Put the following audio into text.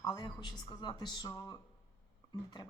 Але я хочу сказати, що не треба.